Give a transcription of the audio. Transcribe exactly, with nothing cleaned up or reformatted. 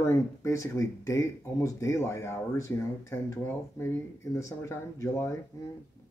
During basically day, almost daylight hours, you know, ten, twelve maybe in the summertime, July, mm,